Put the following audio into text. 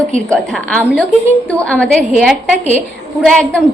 আমলকির কথা। আমলকি কিন্তু আমাদের হেয়ারটাকে পুরো একদম।